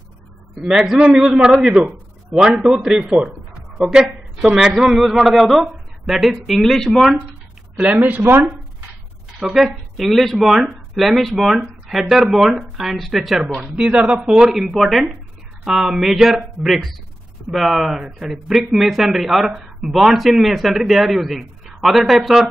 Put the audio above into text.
Maximum use ಮಾಡೋದು ಇದು 1 2 3 4. Okay, so maximum use ಮಾಡೋದು ಯಾವುದು? That is English bond, Flemish bond. Okay, English bond, Flemish bond, header bond and stretcher bond. These are the four important major bricks, sorry, brick masonry or bonds in masonry they are using. Other types are